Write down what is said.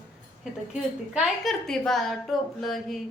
हे तर खेळते. काय करते बाळा? टोपलं ही.